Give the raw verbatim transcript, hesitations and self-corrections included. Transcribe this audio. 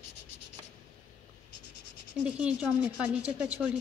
देखिए जो हमने खाली जगह छोड़ी।